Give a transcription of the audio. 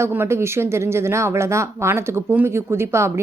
மட்டும் விஷயம் தெரிஞ்சதுன்னா அவ்வளோதான், வானத்துக்கு பூமிக்கு குதிப்பா அப்படின்னு.